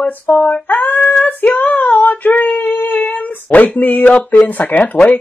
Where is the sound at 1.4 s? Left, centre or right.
Left.